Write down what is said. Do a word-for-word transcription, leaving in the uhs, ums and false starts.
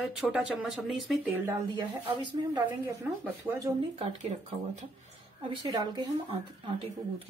छोटा चम्मच हमने इसमें तेल डाल दिया है। अब इसमें हम डालेंगे अपना बथुआ जो हमने काट के रखा हुआ था। अब इसे डाल के हम आटे को गूंथ।